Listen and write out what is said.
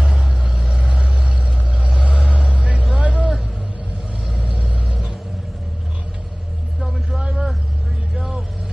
Okay, driver. Keep coming, driver. There you go.